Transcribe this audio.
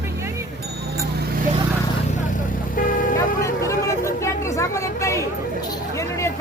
நம்முடைய திருமணத்திற்கேற்ற சம்மதத்தை என்னுடைய.